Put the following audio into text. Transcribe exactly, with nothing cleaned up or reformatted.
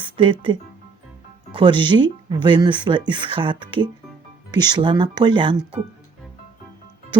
Стити. Коржі винесла із хатки, пішла на полянку.